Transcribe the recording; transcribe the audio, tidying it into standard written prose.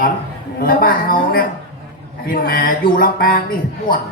เออ บ้านเฮาเนี่ย เป๋นหมาอยู่ลำปางนี่ม่วน